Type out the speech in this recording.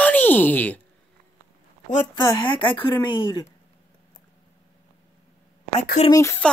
Money! What the heck? I could have made